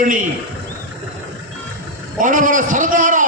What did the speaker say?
ಬಡವರ ಸರ್ದಾರ.